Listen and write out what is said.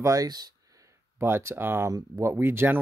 Device, but what we generally